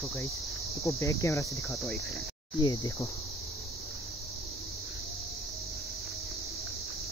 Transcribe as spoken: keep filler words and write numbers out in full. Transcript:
तो गाइस आपको back camera से दिखाता हूँ एक सेकंड, ये देखो।